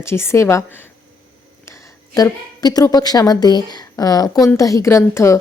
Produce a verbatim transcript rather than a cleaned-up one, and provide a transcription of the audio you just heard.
सेवा. तर पितृपक्षामध्ये कोणताही ग्रंथ.